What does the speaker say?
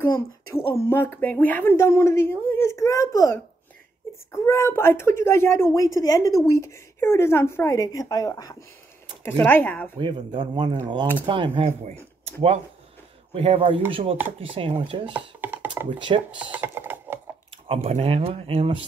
Welcome to a mukbang. We haven't done one of these. Look, it's Grandpa. It's Grandpa. I told you guys you had to wait till the end of the week. Here it is on Friday. Guess what I have? We haven't done one in a long time, have we? Well, we have our usual turkey sandwiches with chips, a banana, and a